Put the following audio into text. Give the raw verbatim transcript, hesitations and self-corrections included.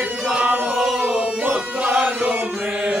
Muhtarımı.